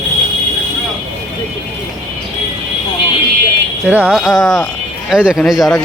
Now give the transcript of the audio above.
এরা এই দেখেন, এই যে আরেক।